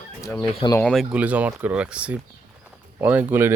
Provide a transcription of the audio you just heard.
আমি এখানে অনেকগুলি জমাট করে রাখছি, অনেকগুলি।